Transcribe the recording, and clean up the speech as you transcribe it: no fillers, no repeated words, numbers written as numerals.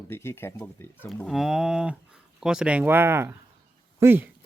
กติขี้แข็งปกติสมบูรณ์ อ๋อ ก็แสดงว่า เฮ้ย